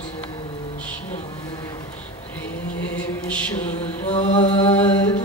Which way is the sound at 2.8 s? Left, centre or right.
Centre.